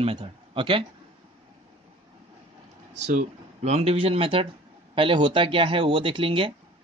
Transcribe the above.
Method. Okay, so long division method पहले होता क्या है वो देख लेंगे।